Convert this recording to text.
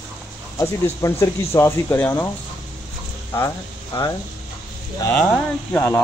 اسی ڈسپنسر کی صاف ہی کریا نا۔ آ، کیا حال۔